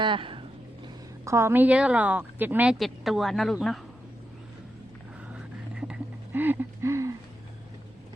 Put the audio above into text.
ขอไม่เยอะหรอกเจ็ดแม่เจ็ดตัวนะลูกเนาะ